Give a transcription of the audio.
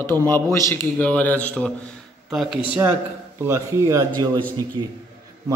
Потом обойщики говорят, что так и сяк, плохие отделочники.